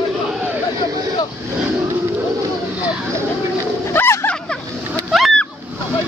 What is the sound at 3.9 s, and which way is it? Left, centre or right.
Dog, left.